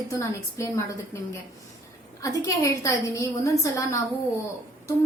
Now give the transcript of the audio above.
ಇತ್ತು ನಾನು ಎಕ್ಸ್ಪ್ಲೇನ್ ಮಾಡೋದಕ್ಕೆ ನಿಮ್ಗೆ. ಅದಕ್ಕೆ ಹೇಳ್ತಾ ಇದ್ದೀನಿ, ಒಂದೊಂದ್ಸಲ ನಾವು ತುಂಬಾ.